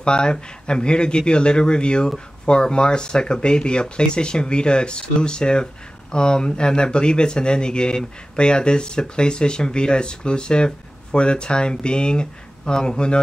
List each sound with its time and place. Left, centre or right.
0.0 s speech: left